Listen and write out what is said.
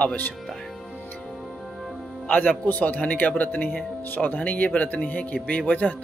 आवश्यकता है। आज आपको सावधानी क्या बरतनी है? सावधानी ये बरतनी है कि बेवजह।